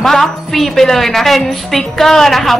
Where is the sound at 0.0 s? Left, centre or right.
Centre.